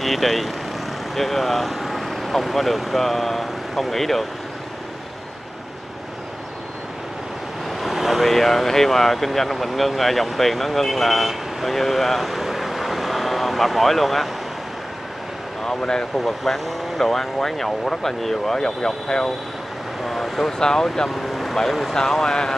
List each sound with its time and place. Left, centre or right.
0.0 s speech: centre
7.8 s vehicle: centre
8.3 s speech: centre
15.6 s speech: centre
16.3 s speech: centre
21.1 s speech: centre
21.9 s speech: centre